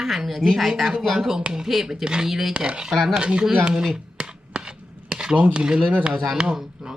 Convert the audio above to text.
อาหารเหนือที่ขายตาม มีทุกอย่าง ท้องทงกรุงเทพอาจจะมีเลยจ้ะ ตลาดนัดมีทุกอย่างเลยนี่ ลองกินได้เลยนะสาวอีสานเนาะ ลอง